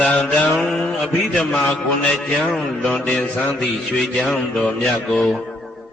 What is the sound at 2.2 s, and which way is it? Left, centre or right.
Speech, centre.